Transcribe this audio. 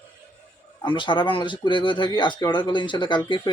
আমরা সারা বাংলাদেশে কুরিয়ার করে থাকি। আজকে অর্ডার করলে ইনশাল্লাহ কালকেই।